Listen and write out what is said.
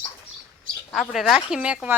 આપણે રાખી મેકવા.